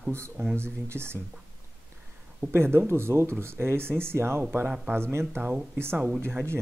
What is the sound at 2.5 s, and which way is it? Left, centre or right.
Speech, right.